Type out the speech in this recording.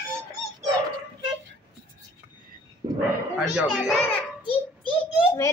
हट जाओ।